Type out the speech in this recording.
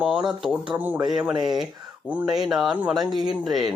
தோற்றம் உடையவனே, உன்னை நான் வணங்குகின்றேன்.